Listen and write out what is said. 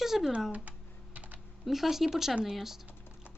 Zabierało. Mi hajs niepotrzebny jest.